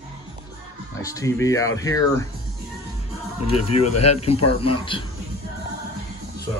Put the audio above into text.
Nice TV out here. Give you a view of the head compartment. So.